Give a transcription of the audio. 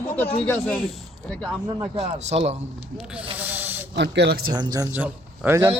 তো ঠিক আছে, এটা কি আপনার না কার? চলো, আটকে রাখছে। যান যান যান, ওই যান।